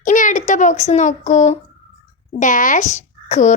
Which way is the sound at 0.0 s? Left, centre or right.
Left.